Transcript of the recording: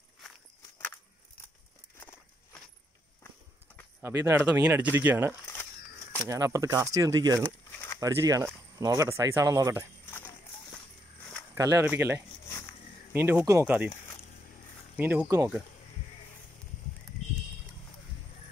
അബീദിനടുത്ത് മീൻ അടിച്ചിരിക്കുകയാണ്. ഞാൻ അപ്പുറത്ത് കാസ്റ്റ് ചെയ്തുകൊണ്ടിരിക്കുകയായിരുന്നു, അടിച്ചിരിക്കുകയാണ്. നോക്കട്ടെ സൈസാണോ നോക്കട്ടെ. കല്ല അറപ്പിക്കല്ലേ. മീനിന്റെ ഹുക്ക് നോക്കാം ആദ്യം. മീനിന്റെ ഹുക്ക് നോക്ക്.